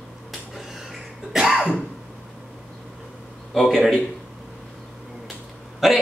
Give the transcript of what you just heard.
Okay, ready. అరే.